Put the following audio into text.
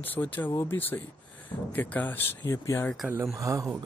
सोचा वो भी सही कि काश ये प्यार का लम्हा होगा।